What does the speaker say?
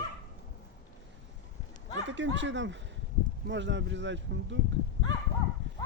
Таким чином можна обрізати фундук.